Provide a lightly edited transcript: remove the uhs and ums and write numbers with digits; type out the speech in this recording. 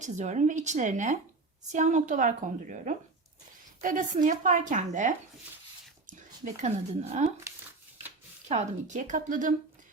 Çiziyorum ve içlerine siyah noktalar konduruyorum. Gagasını yaparken de ve kanadını kağıdımı ikiye katladım.